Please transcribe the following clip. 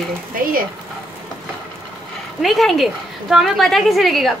सही है। नहीं खाएंगे तो हमें पता कैसे लगेगा?